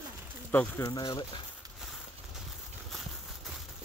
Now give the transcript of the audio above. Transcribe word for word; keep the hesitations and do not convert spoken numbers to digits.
Dog's gonna nail it.